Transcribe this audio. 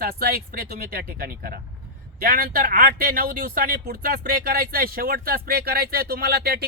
असा एक स्प्रे तुम्ही त्या ठिकाणी करा. त्यानंतर 8 ते 9 दिवसांनी पुढचा स्प्रे करायचा आहे, शेवटचा स्प्रे करायचा आहे तुम्हाला त्या ठिकाणी.